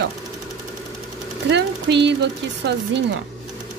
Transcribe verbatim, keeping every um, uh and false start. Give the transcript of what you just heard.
Ó. Tranquilo aqui sozinho, ó.